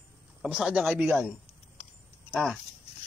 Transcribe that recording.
Kamusta ka dyan, kaibigan? Ah.